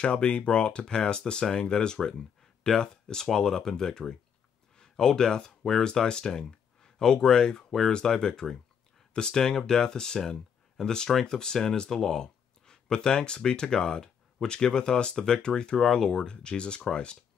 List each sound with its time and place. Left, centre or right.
0.0 s speech: left
2.0 s a sound: centre
2.8 s speech: centre
5.9 s speech: left